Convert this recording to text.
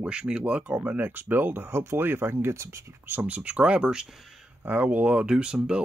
Wish me luck on my next build. Hopefully, if I can get some subscribers, I will do some builds.